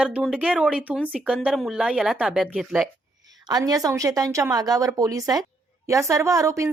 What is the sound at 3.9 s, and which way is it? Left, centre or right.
A woman's voice, right.